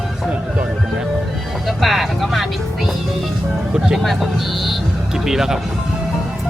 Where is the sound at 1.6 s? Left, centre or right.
Centre.